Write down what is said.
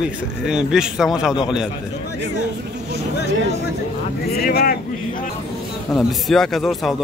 500 somon savdo qilyapti. Mana 21 000 savdo.